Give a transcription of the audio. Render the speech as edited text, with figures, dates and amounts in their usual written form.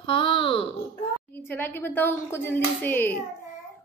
हाँ, चला के बताओ हमको जल्दी से।